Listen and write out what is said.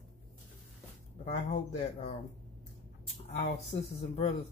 But I hope that our sisters and brothers